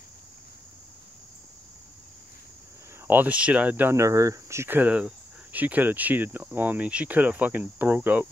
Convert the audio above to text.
All the shit I had done to her, she could have cheated on me. She could have fucking broke up.